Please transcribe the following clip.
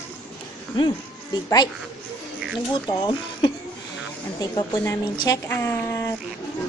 Big bite. Nagutom. Antay pa po namin check up.